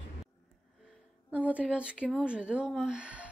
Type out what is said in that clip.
Ну вот, ребятушки, мы уже дома.